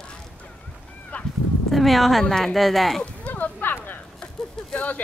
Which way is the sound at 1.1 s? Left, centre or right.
Left.